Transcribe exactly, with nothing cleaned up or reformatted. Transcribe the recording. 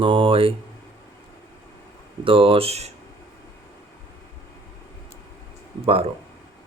নয়, দশ, বারো।